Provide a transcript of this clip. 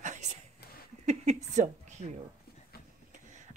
He's so cute.